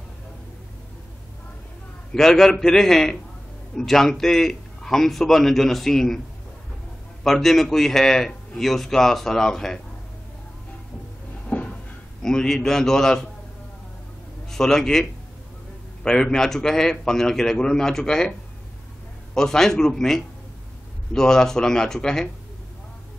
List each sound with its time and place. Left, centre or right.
2.1 s a man's voice: centre
7.2 s a man's voice: centre
11.4 s cupboard open or close: left
12.2 s a man's voice: centre
14.5 s a man's voice: centre
19.3 s a man's voice: centre